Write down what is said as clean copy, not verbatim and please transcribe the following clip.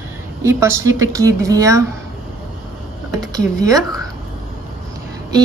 И пошли такие две ветки вверх. И